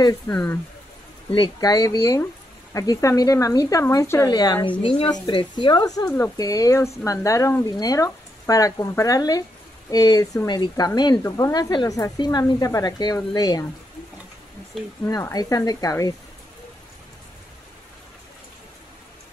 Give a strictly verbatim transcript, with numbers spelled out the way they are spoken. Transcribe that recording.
Mm, le cae bien. Aquí está, mire, mamita, muéstrele a mis niños preciosos lo que ellos mandaron dinero para comprarle eh, su medicamento. Póngaselos así, mamita, para que ellos lean. Sí. No, ahí están de cabeza.